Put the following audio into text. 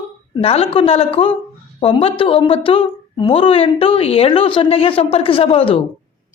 44993870ಗೆ ಸಂಪರ್ಕಿಸಬಹುದು.